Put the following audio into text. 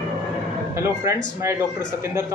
Hello friends, मैं doctor Satyendra.